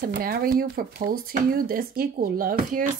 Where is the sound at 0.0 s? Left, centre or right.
Right.